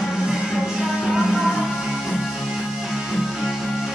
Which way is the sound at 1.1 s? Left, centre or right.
Centre.